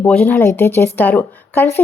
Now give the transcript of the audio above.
భోజనాలు అయితే చేస్తారు. కలిసి.